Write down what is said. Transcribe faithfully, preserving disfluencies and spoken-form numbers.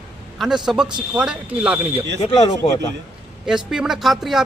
આને સબક શીખવાડે એટલી લાગણી વ્યક્ત. કેટલા લોકો હતા? એસપી એમણે ખાતરી આપી.